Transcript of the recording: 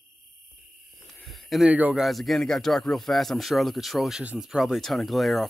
And there you go, guys. Again, it got dark real fast. I'm sure I look atrocious, and there's probably a ton of glare off.